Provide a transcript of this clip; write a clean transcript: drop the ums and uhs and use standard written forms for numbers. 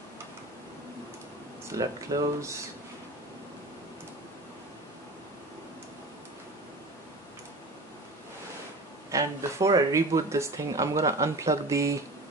Select close. And before I reboot this thing, I'm gonna unplug the